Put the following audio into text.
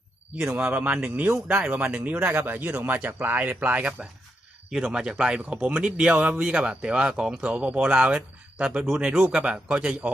ยื่นออกมาประมาณ 1 นิ้วได้ประมาณ 1 นิ้วได้ครับยื่นออกมาจากปลายเลยปลายครับ ยื่นออกมาจากปลายของผมมันนิดเดียวครับพี่ครับแต่ว่าของสปปลาวถ้าไปดูในรูปครับก็จะออก